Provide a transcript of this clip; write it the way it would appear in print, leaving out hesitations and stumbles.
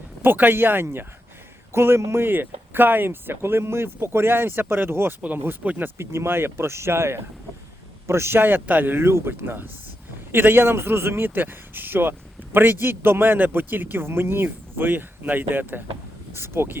Покаяння. Коли ми каємося, коли ми впокоряємося перед Господом, Господь нас піднімає, прощає. Прощає та любить нас. І дає нам зрозуміти, що прийдіть до мене, бо тільки в мені ви знайдете спокій.